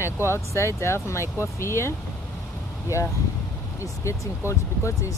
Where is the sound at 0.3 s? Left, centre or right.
Left.